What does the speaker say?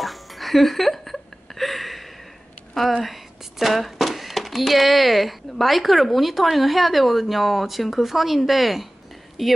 아, 진짜 이게 마이크를 모니터링을 해야 되거든요. 지금 그 선인데 이게.